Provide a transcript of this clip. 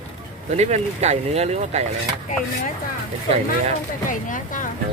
ตัวนี้เป็นไก่เนื้อหรือว่าไก่อะไรฮะ ไก่เนื้อจ้ะ เป็นไก่เนื้อ ส่วนมากลงแต่ไก่เนื้อจ้ะ